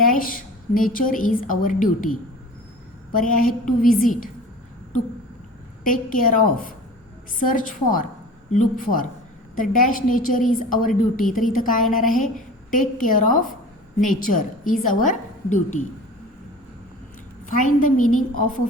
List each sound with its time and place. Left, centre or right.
0.0 s a woman's voice: left
3.2 s a woman's voice: left
5.8 s a woman's voice: left
17.6 s a woman's voice: left